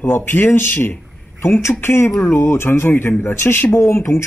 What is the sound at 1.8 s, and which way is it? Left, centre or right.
Speech, left.